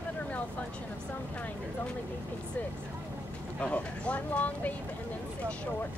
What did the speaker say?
Malfunction of some kind. It's only beeping six. Oh. One long beep and then six short.